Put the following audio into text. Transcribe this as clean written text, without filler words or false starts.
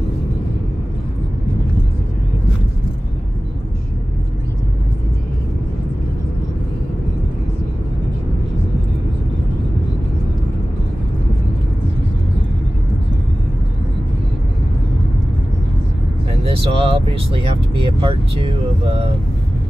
And this will obviously have to be a part two of